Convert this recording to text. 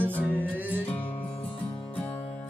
City.